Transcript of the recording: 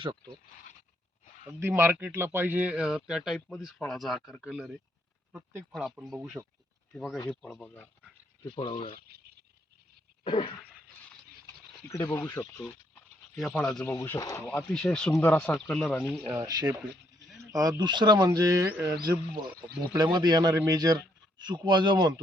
शकतो. अगदी मार्केटला पाहिजे त्या टाईपमध्येच फळाचा आकार, कलर आहे. प्रत्येक फळ आपण बघू शकतो. हे बघा, हे फळ बघा, हे फळ बघा, इकडे बघू शकतो, या फळाचं बघू शकतो. अतिशय सुंदर असा कलर आणि शेप आहे. दुसरं म्हणजे जे भोपळ्यामध्ये येणारे मेजर सुकवा जो म्हणतो.